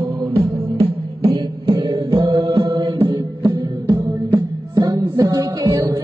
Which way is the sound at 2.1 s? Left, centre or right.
Right.